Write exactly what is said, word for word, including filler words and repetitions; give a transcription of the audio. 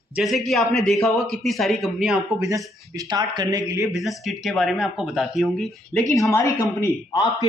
जैसे कि आपने देखा होगा कितनी सारी कंपनियां आपको बिजनेस स्टार्ट करने के लिए बिजनेस किट के बारे में आपको बताती होंगी, लेकिन हमारी कंपनी आपके।